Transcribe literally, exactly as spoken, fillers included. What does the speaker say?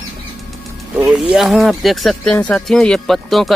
तो यहाँ आप देख सकते हैं साथियों, ये पत्तों का।